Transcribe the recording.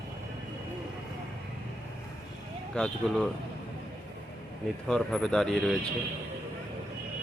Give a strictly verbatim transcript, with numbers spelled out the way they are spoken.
গাছগুলো নিথরভাবে দাঁড়িয়ে রয়েছে।